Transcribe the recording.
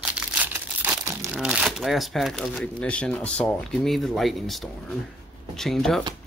Alright, last pack of Ignition Assault. Give me the Lightning Storm. Change up.